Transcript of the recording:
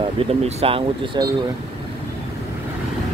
Vietnamese sandwiches everywhere.